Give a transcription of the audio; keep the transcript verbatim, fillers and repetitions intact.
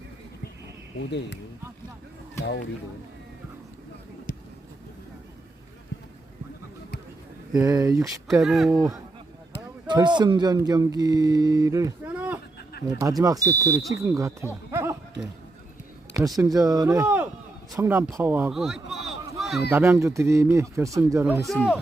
오 대 일. 나오 리드. 예, 육십 대부 결승전 경기를 예, 마지막 세트를 찍은 것 같아요. 예, 결승전에 성남파워하고 예, 남양주 드림이 결승전을 했습니다.